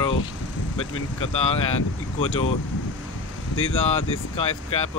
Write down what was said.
Between Qatar and Ecuador. These are the skyscrapers.